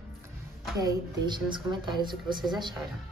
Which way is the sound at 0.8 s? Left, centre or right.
Centre.